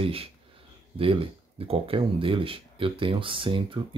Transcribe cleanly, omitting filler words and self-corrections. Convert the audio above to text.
Dele, de qualquer um deles, eu tenho 100.